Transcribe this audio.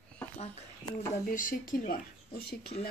Bak burada bir şekil var. O şekiller.